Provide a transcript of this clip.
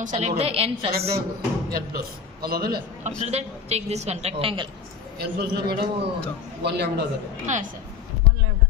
Select the N plus. N plus ಅಲ್ಲದಲ್ಲ? After that, take this one rectangle. N plus, madam, 1 lambda ಅದ. ಹಾಂ sir, 1 lambda.